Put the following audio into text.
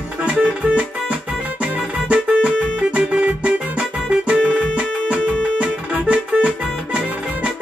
(no speech)